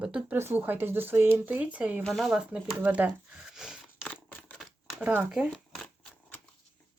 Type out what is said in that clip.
Тут прислухайтесь до своєї інтуїції, і вона вас не підведе. Раки.